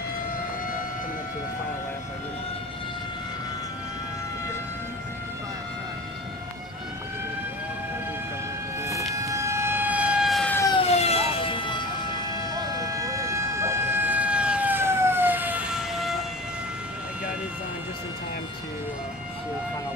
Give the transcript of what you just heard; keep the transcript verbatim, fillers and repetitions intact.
Coming up to the final lap, I guess. I got his on just in time to uh, see the final.